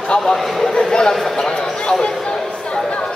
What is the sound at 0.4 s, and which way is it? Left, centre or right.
Speech, centre.